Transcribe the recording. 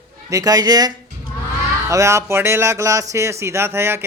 દેખાય છે? હવે આ પડેલા ગ્લાસ છે, સીધા થયા.